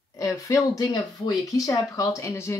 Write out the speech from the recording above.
veel dingen voor je kiezen hebt gehad in de zin.